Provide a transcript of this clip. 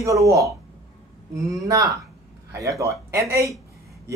個咯喎，na 係一個 NA。